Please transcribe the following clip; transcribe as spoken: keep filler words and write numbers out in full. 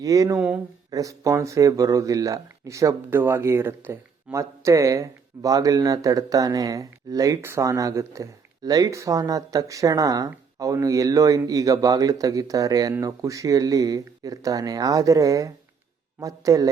ಏನೂ ರೆಸ್ಪಾನ್ಸೇ ಬರೋದಿಲ್ಲ, ನಿಶಬ್ದವಾಗಿ ಇರುತ್ತೆ. ಮತ್ತೆ ಬಾಗಿಲನ್ನ ತಡ್ತಾನೆ, ಲೈಟ್ಸ್ ಆನ್ ಆಗುತ್ತೆ. ಲೈಟ್ಸ್ ಆನ್ ಆದ ತಕ್ಷಣ ಅವನು ಎಲ್ಲೋ ಈಗ ಬಾಗಿಲು ತೆಗಿತಾರೆ ಅನ್ನೋ ಖುಷಿಯಲ್ಲಿ ಇರ್ತಾನೆ. ಆದರೆ ಮತ್ತೆ.